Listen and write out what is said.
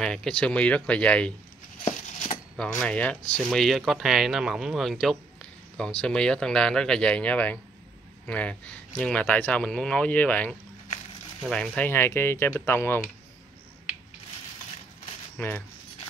Nè, cái sơ mi rất là dày. Còn cái này á, sơ mi á, cốt 2 nó mỏng hơn chút, còn sơ mi ở Tân Đa rất là dày nha bạn. Nè, nhưng mà tại sao mình muốn nói với bạn, các bạn thấy hai cái trái bít tông không? Nè.